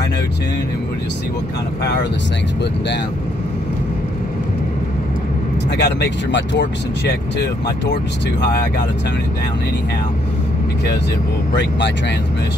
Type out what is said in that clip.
Dynotune, and we'll just see what kind of power this thing's putting down. I got to make sure my torque's in check too. If my torque's too high, I got to tone it down anyhow because it will break my transmission.